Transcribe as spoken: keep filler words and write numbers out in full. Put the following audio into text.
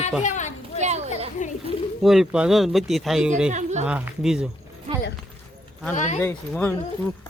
All પા જો બત્તી થાય એવું રહે. હા, બીજો. હાલો. હાલો, જઈશું. One two.